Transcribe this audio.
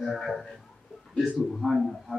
Guest of honor.